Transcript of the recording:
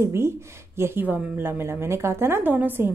भी यही वाला मिला। मैंने कहा था ना दोनों सेम।